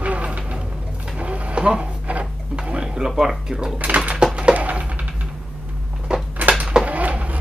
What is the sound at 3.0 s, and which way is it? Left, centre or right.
Speech, centre.